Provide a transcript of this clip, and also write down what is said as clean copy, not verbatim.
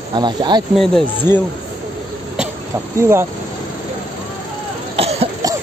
Amaki aytmaydi, ZIL, Captiva.